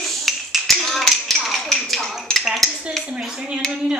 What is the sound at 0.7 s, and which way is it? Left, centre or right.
Clapping, centre.